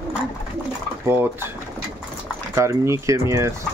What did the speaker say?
Pod karmnikiem jest.